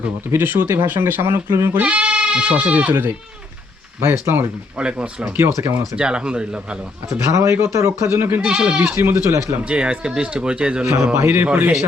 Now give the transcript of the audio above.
তো ভিডিও শুরুতে ভাইয়ের সঙ্গে সামান্য ক্লোজিং করি, সরাসরি চলে যাই। ভাই আসসালামু আলাইকুম। ওয়ালাইকুম আসসালাম। কি অবস্থা, কেমন আছেন? জি আলহামদুলিল্লাহ ভালো। আচ্ছা, ধারাবাহিকতা রক্ষার জন্য কিন্তু ইনশাআল্লাহ বৃষ্টির মধ্যে চলে আসলাম। জি আজকে বৃষ্টি পড়েছে এই জন্য বাইরের পরিবেশ।